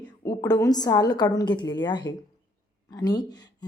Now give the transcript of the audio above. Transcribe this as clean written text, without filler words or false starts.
उकडवून साल काढून घेतलेली आहे आणि.